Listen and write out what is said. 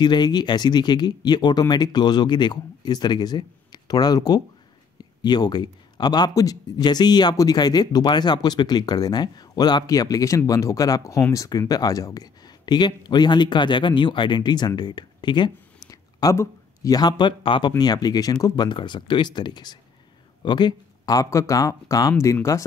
रहेगी, ऐसी दिखेगी, ये ऑटोमेटिक क्लोज होगी। देखो इस तरीके से, थोड़ा रुको, ये हो गई। अब आपको जैसे ही ये आपको दिखाई दे दोबारा से आपको इस पर क्लिक कर देना है और आपकी एप्लीकेशन बंद होकर आप होम स्क्रीन पर आ जाओगे, ठीक है। और यहाँ लिखा आ जाएगा new identity generate, ठीक है। अब यहाँ पर आप अपनी एप्लीकेशन को बंद कर सकते हो इस तरीके से, ओके। आपका काम दिन का।